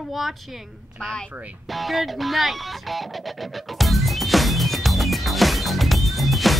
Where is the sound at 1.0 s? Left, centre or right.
Centre.